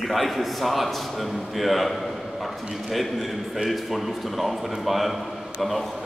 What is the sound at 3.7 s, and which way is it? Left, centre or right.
A man's voice, centre.